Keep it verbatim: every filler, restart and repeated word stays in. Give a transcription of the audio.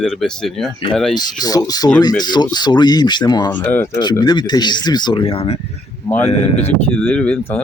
Besleniyor. Her ay iki çuval So- soru yem veriyoruz. so- soru iyiymiş değil mi abi? Evet, evet. evet, Şimdi bir de bir kesinlikle. teşhisli bir soru yani. Mahallenin bütün kedileri beni tanır.